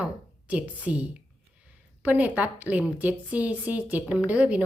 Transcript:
974 เพิ่นให้ตัดเล่น 74 47นำเด้อพี่